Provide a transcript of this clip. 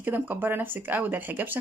كده مكبره نفسك قوي، ده الحجاب.